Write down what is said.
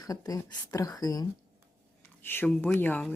Страхи, щоб боялися.